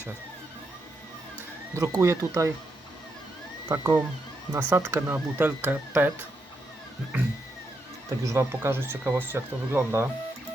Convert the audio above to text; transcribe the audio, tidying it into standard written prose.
Drukuję tutaj taką nasadkę na butelkę PET. Tak już Wam pokażę z ciekawości, jak to wygląda.